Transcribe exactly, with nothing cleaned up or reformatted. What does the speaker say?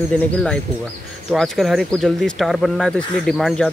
देने के लायक होगा। तो आजकल हर एक को जल्दी स्टार बनना है, तो इसलिए डिमांड ज़्यादा।